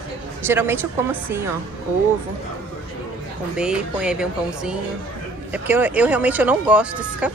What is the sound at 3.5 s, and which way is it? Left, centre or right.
Speech, centre.